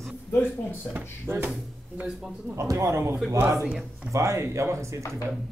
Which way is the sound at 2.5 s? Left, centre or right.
Right.